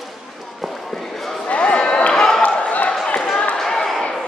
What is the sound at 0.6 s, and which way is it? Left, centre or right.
Basketball bounce, centre.